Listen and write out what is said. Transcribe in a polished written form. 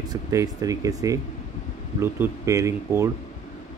देख सकते हैं इस तरीके से Bluetooth pairing code.